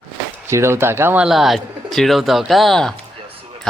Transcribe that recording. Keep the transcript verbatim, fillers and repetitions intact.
चिडवता का मला? चिडवता का?